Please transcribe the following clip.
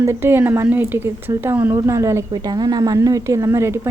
வந்துட்டு என்னை மண் வெட்டிக்க சொல்லிட்டு அவங்க 100 நாள் வேலைக்கு போயிட்டாங்க. நான் மண் வெட்டி எல்லாமே ரெடி.